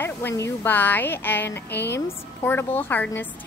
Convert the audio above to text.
When you buy an Ames portable hardness